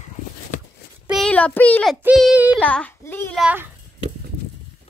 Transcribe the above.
Biler, biler, dealer, lila.